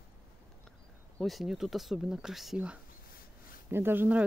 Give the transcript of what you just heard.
Осенью тут особенно красиво. Мне даже нравится.